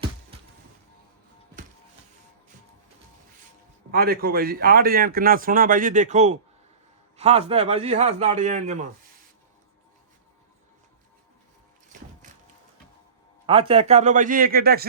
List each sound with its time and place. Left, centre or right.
3.9 s a man's voice: right
13.5 s speech: centre